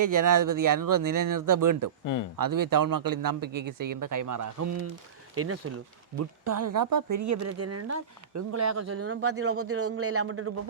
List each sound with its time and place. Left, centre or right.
0.0 s speech: right
6.1 s speech: right